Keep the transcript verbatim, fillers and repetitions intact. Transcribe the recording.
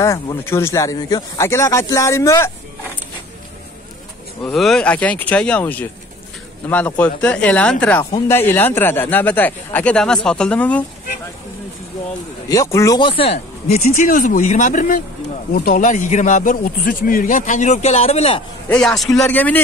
Buni ko'rishlaring mumkin. Akalar, qaytdilaringmi? Oy, akang kuchaygan уже. Nima deb qo'yibdi? Elantra, Hyundai Elantrada. Navbatda aka, Damas sotildimi bu? Sakkiz ming uch yuzga oldik. Ye, qulluq bo'lsin. Nechinchi yil o'zi bu? yigirma birmi? O'rtoqlar, yigirma bir, o'ttiz uch ming yurgan tonirovkalari bilan. E, yaxshi kunlarga mining.